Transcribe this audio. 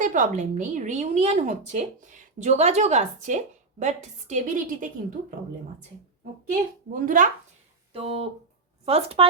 Problem নেই, reunion হচ্ছে, যোগাযোগ আসছে, বাট স্টেবিলিটিতে কিন্তু প্রবলেম আছে। ওকে বন্ধুরা, তো ফার্স্ট।